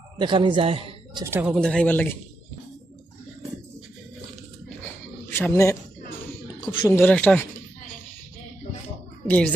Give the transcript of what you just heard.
দেখানি যায়, চেষ্টা করবো দেখাইবার লাগি। সামনে খুব সুন্দর একটা গির্জা।